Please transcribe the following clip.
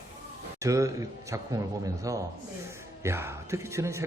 저 작품을 보면서 야, 어떻게 저런